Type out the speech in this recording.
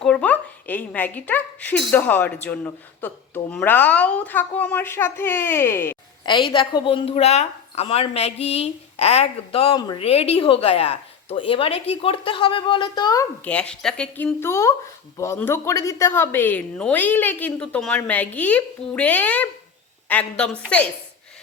করব এই ম্যাগিটা সিদ্ধ হওয়ার জন্য। তো তোমরাও থাকো আমার সাথে। এই দেখো বন্ধুরা, আমার ম্যাগি একদম রেডি হো গায়া। তো এবারে কি করতে হবে বলো তো? গ্যাসটাকে কিন্তু বন্ধ করে দিতে হবে, নইলে কিন্তু তোমার ম্যাগি পুড়ে একদম শেষ।